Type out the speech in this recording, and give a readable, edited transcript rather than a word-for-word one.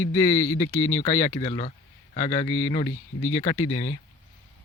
ಇದಕ್ಕೆ ನೀವು ಕೈ ಹಾಕಿದಲ್ವ, ಹಾಗಾಗಿ ನೋಡಿ ಇದೀಗ ಕಟ್ಟಿದ್ದೇನೆ.